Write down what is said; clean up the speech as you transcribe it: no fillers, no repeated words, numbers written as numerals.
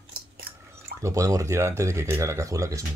Lo podemos retirar antes de que caiga la cazuela, que es muy